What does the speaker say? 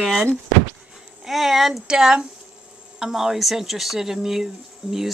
In. And I'm always interested in music.